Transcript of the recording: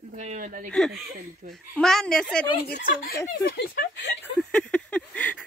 Dreimal alle gleichzeitig durch. Mann, ihr seid umgezogen.